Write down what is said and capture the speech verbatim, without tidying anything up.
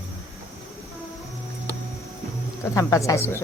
ก็ทำปลาสายส